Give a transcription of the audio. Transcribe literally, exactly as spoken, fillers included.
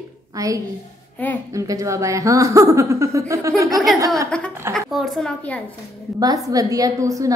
आएगी। है? उनका जवाब आया हाँ। उनको कैसे पता? और सुनाओ, क्या हाल चाल है? बस वधिया, तू सुना।